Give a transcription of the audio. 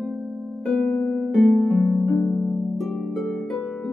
(no speech)